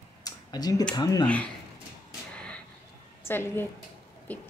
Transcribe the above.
अजिंक्य, थांब ना. चल घे.